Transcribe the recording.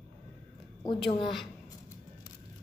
Ujungnya.